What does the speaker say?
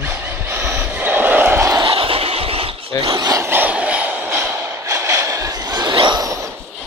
Okay.